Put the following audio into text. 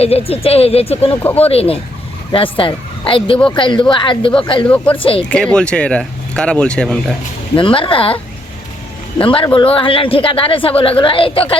যাচ্ছি, চেয়ে যাচ্ছি, কোনো খবরই নেই রাস্তার। আজ দিব কাল দিব, আজ দিব কাল দিব করছে। কে বলছে এরা? কারা বলছে এমনটা? মেম্বাররা। মেম্বার বললো, হান্নান ঠিকাদার এসে বলে গেলো, এই তো।